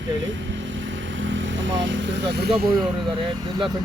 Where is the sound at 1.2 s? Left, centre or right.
Right.